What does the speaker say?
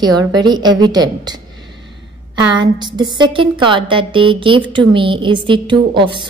Here, very evident. And the second card that they gave to me is the Two of